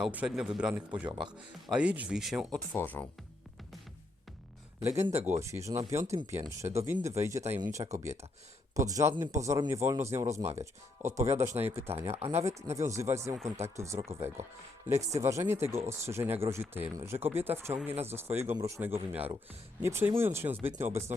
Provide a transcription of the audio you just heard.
Uprzednio wybranych poziomach, a jej drzwi się otworzą. Legenda głosi, że na piątym piętrze do windy wejdzie tajemnicza kobieta. Pod żadnym pozorem nie wolno z nią rozmawiać, odpowiadać na jej pytania, a nawet nawiązywać z nią kontaktu wzrokowego. Lekceważenie tego ostrzeżenia grozi tym, że kobieta wciągnie nas do swojego mrocznego wymiaru. Nie przejmując się zbytnio obecnością